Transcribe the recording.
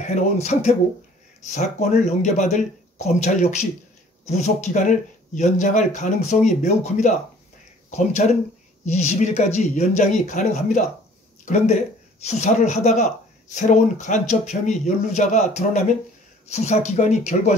해놓은 상태고 사건을 넘겨받을 검찰 역시 구속기간을 연장할 가능성이 매우 큽니다. 검찰은 20일까지 연장이 가능합니다. 그런데 수사를 하다가 새로운 간첩 혐의 연루자가 드러나면 수사기관이 결과